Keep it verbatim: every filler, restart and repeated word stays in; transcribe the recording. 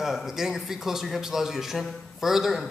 Uh, getting your feet close to your hips allows you to shrimp further and